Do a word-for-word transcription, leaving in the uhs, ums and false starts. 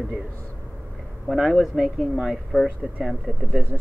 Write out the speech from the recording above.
Introduce. When I was making my first attempt at the business.